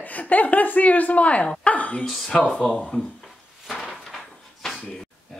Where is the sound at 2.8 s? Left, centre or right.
Centre.